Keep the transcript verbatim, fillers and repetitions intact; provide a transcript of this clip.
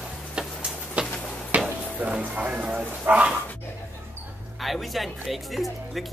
I was on Craigslist looking.